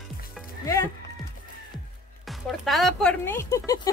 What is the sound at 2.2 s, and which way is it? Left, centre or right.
Speech, centre.